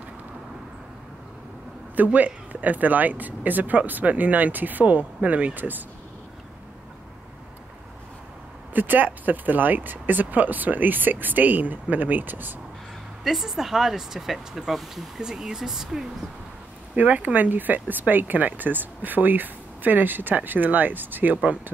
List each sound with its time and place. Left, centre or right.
2.1 s speech: right
8.7 s speech: right
13.2 s speech: centre
16.9 s speech: right